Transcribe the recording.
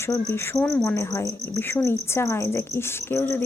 ভীষণ মনে হয়, ভীষণ ইচ্ছা হয় যে ইস, কেউ যদি।